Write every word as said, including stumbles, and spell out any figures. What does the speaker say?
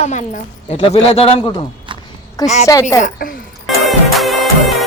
ఎట్లా ఫీల్ అవుతాడు అనుకుంటున్నావు? ఖుషి అవుతారు.